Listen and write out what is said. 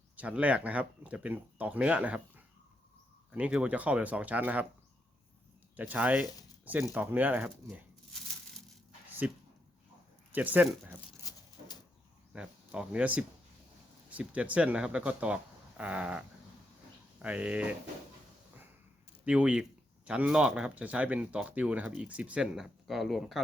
ชั้นแรกนะครับ จะเป็นตอกเนื้อนะครับ อันนี้คือผมจะเข้าแบบ2ชั้นนะครับ จะใช้เส้นตอกเนื้อนะครับนี่17เส้นนะครับ ตอกเนื้อ17เส้นนะครับ แล้วก็ตอก ไอ ติวอีกชั้นนอกนะครับ จะใช้เป็นตอกติวนะครับ อีก10เส้นนะครับ ก็รวมเข้า